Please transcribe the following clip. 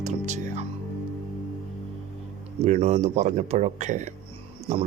ചെയ്യാം. വീണു എന്ന് പറഞ്ഞപ്പോഴൊക്കെ നമ്മൾ.